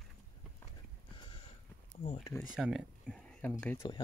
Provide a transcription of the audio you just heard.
哦，这个下面可以走下。